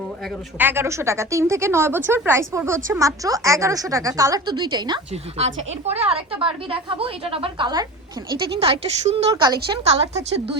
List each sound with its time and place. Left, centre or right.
0.6 s a woman's voice: centre